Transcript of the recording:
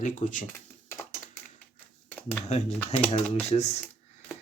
Ali Koçin. Daha önceden yazmışız.